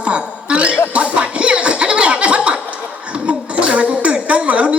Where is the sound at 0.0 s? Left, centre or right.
Right.